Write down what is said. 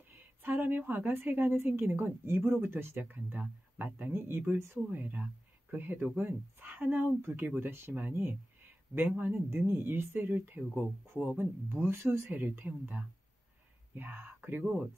사람의 화가 세간에 생기는 건 입으로부터 시작한다. 마땅히 입을 수호해라. 그 해독은 사나운 불길보다 심하니 맹화는 능히 일세를 태우고 구업은 무수세를 태운다. 야, 그리고